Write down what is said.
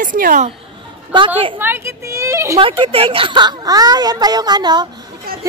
Nyo? Bakit? Marketing! Marketing? Ah, yan ba yung ano?